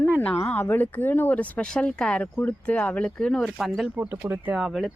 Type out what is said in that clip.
என்னன்னா அவளுக்குன்னு ஒரு ஸ்பெஷல் கேர் கொடுத்து, அவளுக்குன்னு ஒரு பந்தல் போட்டு கொடுத்து, அவளுக்கு.